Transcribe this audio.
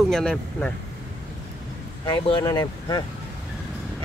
Luôn nha anh em nè, hai bên anh em ha.